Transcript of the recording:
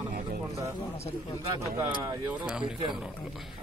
ఇందాక ఎవరో పెట్టారు.